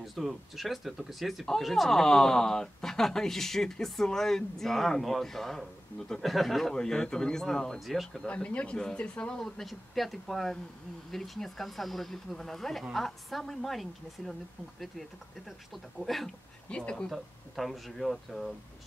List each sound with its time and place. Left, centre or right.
0.0 s speech: centre
8.3 s speech: centre
9.4 s speech: centre
16.6 s speech: centre
17.1 s speech: centre